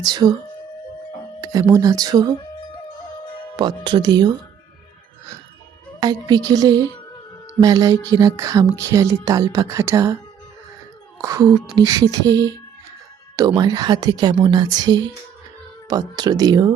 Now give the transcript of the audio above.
আছো, কেমন আছো, পত্র দিও। এক বিকেলে মেলায় কেনা খামখেয়ালি তালপাখাটা খুব নিশীথে তোমার হাতে কেমন আছে, পত্র দিও।